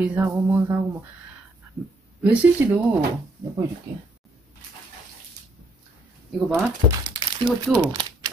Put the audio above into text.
사고 뭐 사고 뭐. 메시지도 내가 보여줄게. 이거 봐. 이것도.